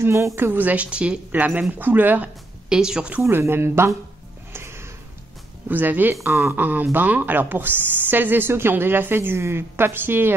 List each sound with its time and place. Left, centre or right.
0.0 s a woman's voice: right
0.4 s speech: right
2.7 s speech: centre
3.3 s speech: right
4.5 s music: right
5.7 s speech: right